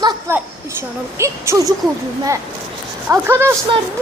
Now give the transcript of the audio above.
Like etmiş adam. İlk çocuk oldum ben. Arkadaşlar.